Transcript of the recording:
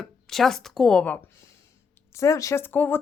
Частково. Це частково.